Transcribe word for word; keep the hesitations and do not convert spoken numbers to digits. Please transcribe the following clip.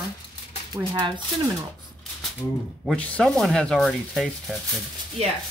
We have cinnamon rolls. Ooh. Which someone has already taste tested. Yes.